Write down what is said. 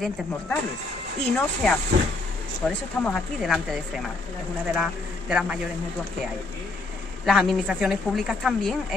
Accidentes mortales y no se hace. Por eso estamos aquí delante de FREMAP, es una de las mayores mutuas que hay. Las administraciones públicas también.